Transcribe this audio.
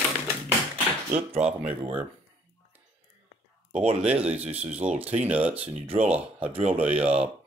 Oop, drop them everywhere. But what it is, is these little T-nuts, and you drill I drilled a